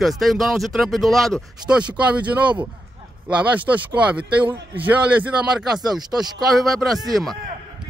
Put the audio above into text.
Tem o Donald Trump do lado. Stoichkov de novo. Lá vai Stoichkov. Tem o Jean Alesi na marcação. Stoichkov vai pra cima.